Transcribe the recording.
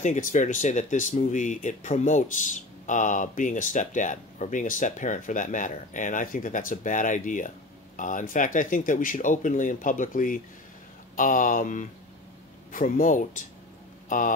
Think it's fair to say that this movie, it promotes being a stepdad or being a stepparent for that matter, and I think that that's a bad idea. In fact, I think that we should openly and publicly promote.